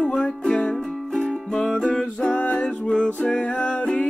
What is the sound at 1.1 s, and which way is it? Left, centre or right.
Music, centre.